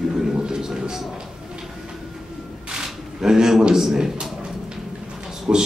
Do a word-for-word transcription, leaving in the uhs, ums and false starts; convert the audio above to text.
いうふうに思ってございます。来年はですね、少し。